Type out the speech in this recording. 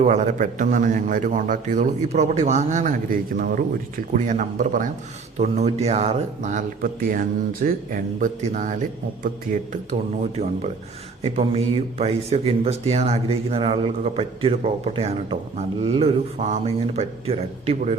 വളരെ പെട്ടെന്ന് തന്നെ ഞങ്ങളായിട്ട് കോൺടാക്ട് ചെയ്തോളൂ. ഈ പ്രോപ്പർട്ടി വാങ്ങാൻ ആഗ്രഹിക്കുന്നവർ ഒരിക്കൽ കൂടി ഞാൻ നമ്പർ പറയാം: 9645843899. ഇപ്പം ഈ പൈസയൊക്കെ ഇൻവെസ്റ്റ് ചെയ്യാൻ ആഗ്രഹിക്കുന്ന ഒരാളുകൾക്കൊക്കെ പറ്റിയൊരു പ്രോപ്പർട്ടിയാണ് കേട്ടോ. നല്ലൊരു ഫാമിങ്ങിന് പറ്റിയൊരു അടിപൊളി.